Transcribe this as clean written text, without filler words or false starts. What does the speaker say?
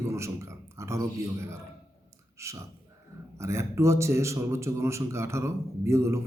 গণসংখ্যা 18 বিয়োগ 11 7। আর F2 হচ্ছে সর্বোচ্চ গণসংখ্যা 18 বিয়োগ হলো।